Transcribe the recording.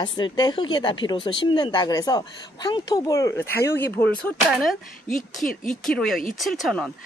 났을 때 흙에다 비로소 심는다. 그래서 황토볼, 다육이 볼 소자는 2kg에 7,000원.